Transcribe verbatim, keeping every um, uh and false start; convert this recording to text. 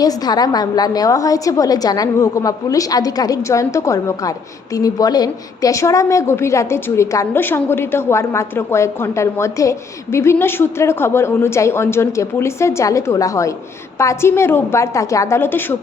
ধারা মামলা নেওয়া হয়েছে বলে জানান মহকুমা পুলিশ আধিকারিক জয়ন্ত কর্মকার। তিনি বলেন, তেসরা মে গভীর রাতে চুরিকাণ্ড সংঘটিত হওয়ার মাত্র কয়েক ঘন্টার মধ্যে বিভিন্ন সূত্রের খবর অনুযায়ী অঞ্জনকে পুলিশের জালে তোলা হয়। পাঁচই মে রোববার তাকে আদালতে।